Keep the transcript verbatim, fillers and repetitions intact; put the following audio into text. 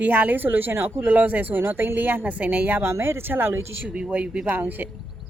ဒီဟာလေးဆိုလို့ရှိရင်တော့အခုလောလောဆယ်ဆိုရင်တော့သိန်းလေးရာ့နှစ်ဆယ်နဲ့ရပါမယ်တစ်ချက်လောက်လေးကြည့်ရှုပြီးဝယ်ယူပေးပါအောင်ရှင့်။